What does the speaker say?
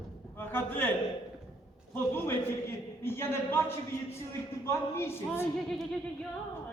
Ах, Адель, подумай тільки, я не бачив її цілих 2 місяці. Ай-яй-яй-яй-яй.